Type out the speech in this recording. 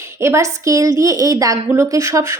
এবার স্কেল দিয়ে এই দাগগুলোকে সব